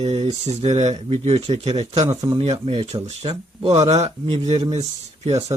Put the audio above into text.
sizlere video çekerek tanıtımını yapmaya çalışacağım. Bu ara mibzerimiz piyasada.